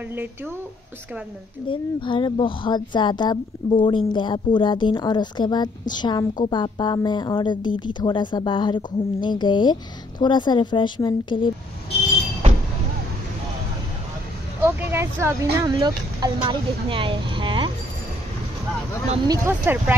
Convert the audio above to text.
लेती हूँ, उसके बाद मिलती हूँ। दिन भर बहुत ज़्यादा बोरिंग गया पूरा दिन। और उसके बाद शाम को पापा, मैं और दीदी थोड़ा सा बाहर घूमने गए, थोड़ा सा रिफ़्रेशमेंट के लिए। ओके गाइस, तो अभी ना हम लोग अलमारी देखने आए हैं, मम्मी को सरप्राइज।